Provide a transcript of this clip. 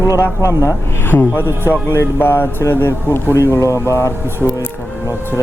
রাখলাম না, হয়তো চকলেট বা ছেলেদের কুরকুরিগুলো বা আর কিছু এইসবগুলো।